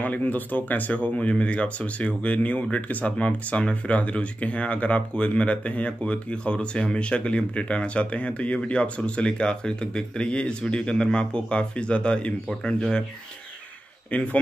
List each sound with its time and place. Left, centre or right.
0.0 s speech: left
14.1 s speech: left